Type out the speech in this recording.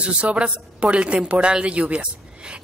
Sus obras por el temporal de lluvias.